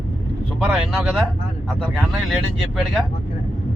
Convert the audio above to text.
సుబ్బారావు విన్నావు కదా, అతనికి అన్నయ్య లేడని చెప్పాడుగా.